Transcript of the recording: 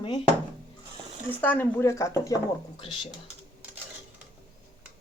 Ми дістанемо буряка. Тут я моркву кришила.